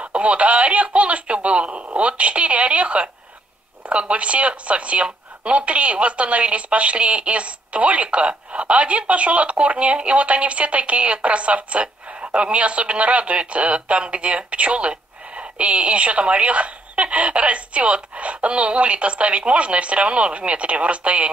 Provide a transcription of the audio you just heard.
Вот, а орех полностью был. Вот 4 ореха, как бы все совсем. Ну, 3 восстановились, пошли из стволика, а один пошел от корня. И вот они все такие красавцы. Меня особенно радует там, где пчелы, и еще там орех растет. Ну, улей-то ставить можно, и все равно в метре в расстоянии.